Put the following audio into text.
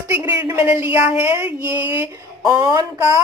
Ingredient मैंने लिया है ये ऑन का।